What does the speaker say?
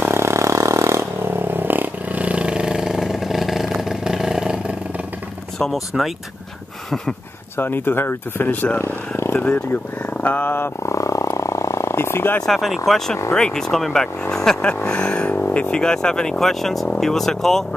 It's almost night, so I need to hurry to finish the video. If you guys have any questions, great, he's coming back. If you guys have any questions, give us a call.